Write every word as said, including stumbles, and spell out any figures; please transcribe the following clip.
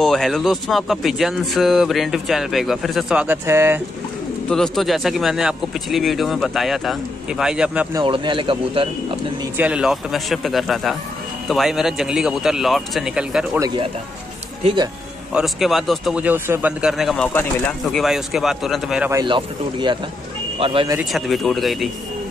तो हेलो दोस्तों, आपका pigeons brain tip channel पे एक बार फिर से स्वागत है। तो दोस्तों, जैसा कि मैंने आपको पिछली वीडियो में बताया था कि भाई जब मैं अपने उड़ने वाले कबूतर अपने नीचे वाले लॉफ्ट में शिफ्ट कर रहा था तो भाई मेरा जंगली कबूतर लॉफ्ट से निकल कर उड़ गया था, ठीक है। और उसके बाद दोस्तों मुझे उसे बंद करने का मौका नहीं मिला, क्योंकि भाई उसके बाद तुरंत मेरा भाई लॉफ्ट टूट गया था और भाई मेरी छत भी टूट गई थी।